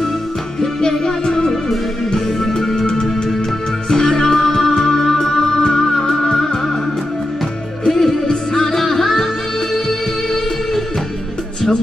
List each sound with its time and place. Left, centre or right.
0.6 s music: centre
1.5 s music: centre
3.9 s music: centre
6.3 s music: centre
7.8 s music: centre